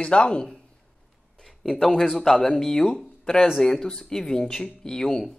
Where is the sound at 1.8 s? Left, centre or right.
Centre.